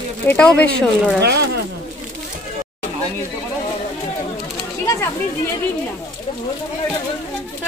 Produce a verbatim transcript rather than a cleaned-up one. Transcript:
এটাও বেশ সুন্দর আছে। ঠিক আছে, আপনি দিয়ে দিন না।